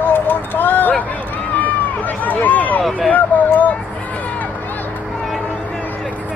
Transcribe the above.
Put these wheels back.